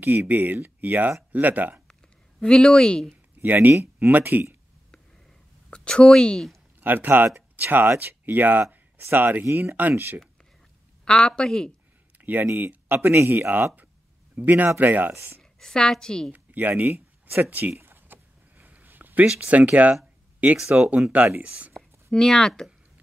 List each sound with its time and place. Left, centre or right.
0.0 s speech: right
2.4 s speech: centre
3.4 s speech: right
5.7 s speech: centre
6.8 s speech: right
11.1 s speech: centre
12.2 s speech: right
15.6 s speech: centre
16.3 s speech: right
17.8 s a sound: right
19.2 s speech: right
20.5 s speech: centre
21.4 s speech: right
22.1 s speech: centre